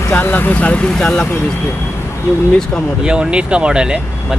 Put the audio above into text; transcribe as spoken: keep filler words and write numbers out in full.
चार लाख में, साढ़े तीन चार लाख में बेचते हैं। ये उन्नीस का मॉडल। ये उन्नीस का मॉडल है।